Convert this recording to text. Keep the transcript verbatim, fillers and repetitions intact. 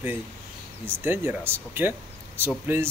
Pay is dangerous. Okay, so please.